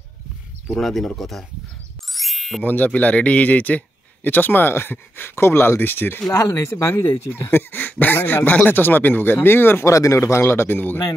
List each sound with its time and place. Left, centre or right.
0.7 s speech: centre
2.1 s ding: centre
2.6 s a man's voice: left
6.3 s speech: left
6.7 s speech: left
7.3 s a man's voice: left
9.8 s speech: left